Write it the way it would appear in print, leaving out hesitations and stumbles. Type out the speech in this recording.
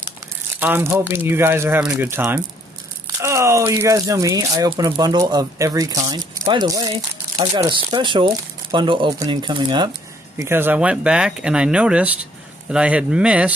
I'm hoping you guys are having a good time. Oh, you guys know me. I open a bundle of every kind. By the way, I've got a special bundle opening coming up because I went back and I noticed that I had missed.